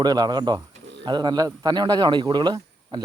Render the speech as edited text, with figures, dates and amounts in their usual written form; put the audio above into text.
കൂടുകളാണ് കണ്ടോ. അത് നല്ല തന്നെ ഉണ്ടാക്കിയതാണോ ഈ കൂടുകൾ? അല്ല.